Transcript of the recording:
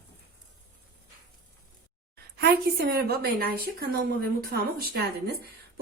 Herkese merhaba, ben Ayşe. Kanalıma ve mutfağıma hoş geldiniz.